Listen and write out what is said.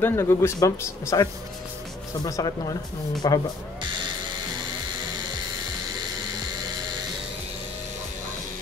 Doon, nag-goosebumps. Masakit. Sobrang sakit nung ano, nung pahaba.